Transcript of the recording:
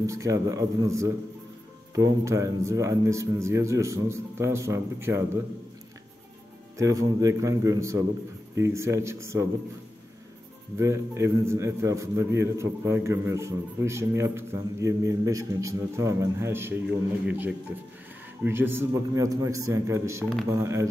Kağıda adınızı, doğum tarihinizi ve anne isminizi yazıyorsunuz. Daha sonra bu kağıdı telefonunuzda ekran görüntüsü alıp, bilgisayar çıktısı alıp ve evinizin etrafında bir yere toprağa gömüyorsunuz. Bu işlemi yaptıktan 20-25 gün içinde tamamen her şey yoluna girecektir. Ücretsiz bakım yapmak isteyen kardeşlerim bana